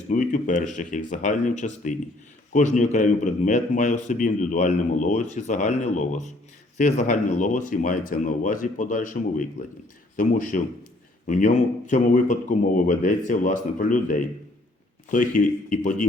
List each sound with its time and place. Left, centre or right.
0.1 s a man's voice: left